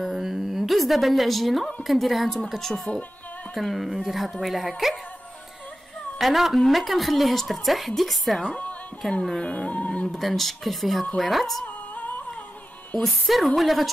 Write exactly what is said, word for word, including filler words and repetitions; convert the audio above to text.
ندوز دابا العجينة كنديرها نتوما كتشوفوا كنديرها طويلة هكاك. أنا ما كنخليهاش ترتاح، ديك الساعة كنبدا نشكل فيها كويرات، والسر هو اللي.